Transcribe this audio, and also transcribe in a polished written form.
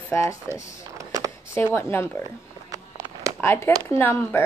Fastest. Say what number. I pick number.